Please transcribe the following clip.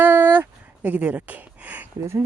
여기도 이렇게. 그리고.